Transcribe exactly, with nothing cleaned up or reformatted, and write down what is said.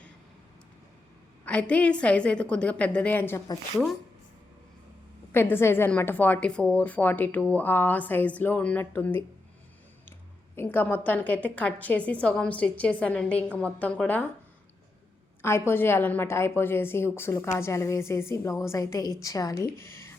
అయితే సైజ్ అయితే కొద్దిగా పెద్దదే అని చెప్పచ్చు, పెద్ద సైజు అనమాట. Forty four forty two ఆ సైజులో ఉన్నట్టుంది. ఇంకా మొత్తానికైతే కట్ చేసి సగం స్టిచ్ చేశానండి. ఇంకా మొత్తం కూడా అయిపోజేయాలన్నమాట. అయిపోజేసి హుక్స్లు కాజాలు వేసేసి బ్లౌజ్ అయితే ఇచ్చేయాలి.